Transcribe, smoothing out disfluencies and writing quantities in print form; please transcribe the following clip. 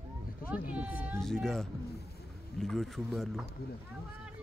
እዚህ ጋር ልጆቹም አሉ።